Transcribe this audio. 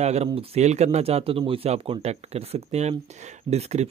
अगर मुझ सेल करना चाहते हो तो मुझसे आप कॉन्टैक्ट कर सकते हैं। डिस्क्रिप्शन।